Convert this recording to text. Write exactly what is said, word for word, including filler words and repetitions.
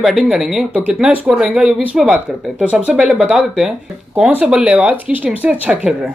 Batting करेंगे तो कितना स्कोर रहेगा ये भी इस पर बात करते हैं। तो सबसे पहले बता देते हैं कौन से बल्लेबाज किस टीम से अच्छा खेल रहे हैं।